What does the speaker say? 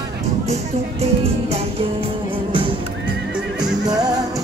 De ton pays d'ailleurs, où tu meurs.